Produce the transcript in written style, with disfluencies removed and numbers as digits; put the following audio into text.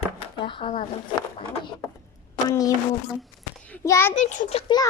Yakaladım Bonnie'yi. Bonnie'yi buldum. Geldi çocuklar.